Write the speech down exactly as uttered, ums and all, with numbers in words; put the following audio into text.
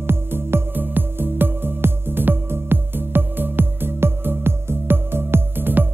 (no speech)